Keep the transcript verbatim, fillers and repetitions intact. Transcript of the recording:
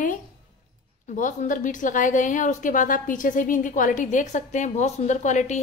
बहुत सुंदर बीड्स लगाए गए हैं। और उसके बाद आप पीछे से भी इनकी क्वालिटी देख सकते हैं, बहुत सुंदर क्वालिटी।